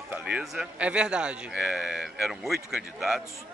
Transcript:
Fortaleza. É verdade. Eram 8 candidatos.